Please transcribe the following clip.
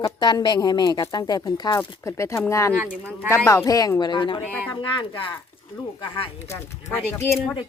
กัปตันแบ่งให้แม่ก็ตั้งแต่เพิ่นข้าวเพิ่นไปทำงาน งานอยู่เมืองไทย กับเบ่าวแพงบ่เลยพี่น้อง บ่ได้ไปทำงานกะลูกก็ให้กัน พอได้กิน พอได้